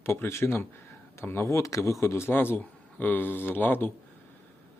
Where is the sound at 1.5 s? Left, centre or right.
Left.